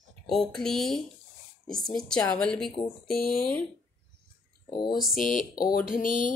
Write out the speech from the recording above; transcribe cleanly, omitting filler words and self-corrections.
ओखली, जिसमें चावल भी कूटते हैं। ओ से ओढ़नी।